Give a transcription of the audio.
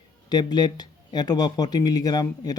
Tablet অ্যাটোভা 40 milligram, এটা।